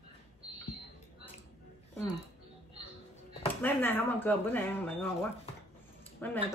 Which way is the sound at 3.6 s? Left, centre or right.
Centre.